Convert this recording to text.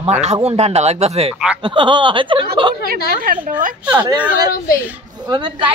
আমার আগুন ঠান্ডা লাগতাছে। মানে।